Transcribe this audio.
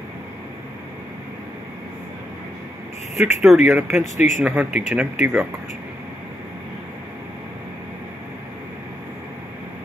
6:30 at a Penn Station in Huntington, empty rail cars.